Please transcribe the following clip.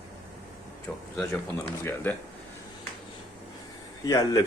Çok güzel Japonlarımız geldi. Yerli.